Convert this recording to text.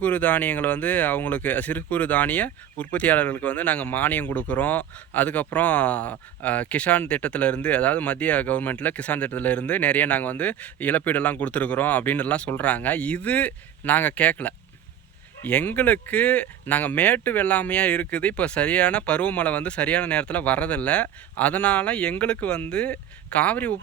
குறு தானியங்களை வந்து அவங்களுக்கு சிறு குறு தானிய உற்பத்தியாளர்களுக்கு வந்து நாங்கள் மானியம் கொடுக்குறோம். அதுக்கப்புறம் கிசான் திட்டத்திலேருந்து, அதாவது மத்திய கவர்மெண்ட்டில் கிசான் திட்டத்திலேருந்து நிறைய நாங்கள் வந்து இழப்பீடெல்லாம் கொடுத்துருக்குறோம் அப்படின்னுலாம் சொல்கிறாங்க. இது நாங்கள் கேட்கல. எங்களுக்கு நாங்கள் மேட்டு வெள்ளாமையாக இருக்குது. இப்போ சரியான பருவமழை வந்து சரியான நேரத்தில் வர்றதில்ல. அதனால் எங்களுக்கு வந்து காவிரி.